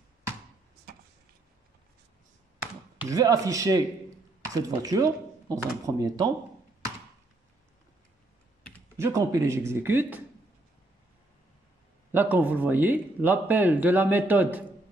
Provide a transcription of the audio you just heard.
Je vais afficher cette voiture dans un premier temps. Je compile et j'exécute. Là, comme vous le voyez, l'appel de la méthode.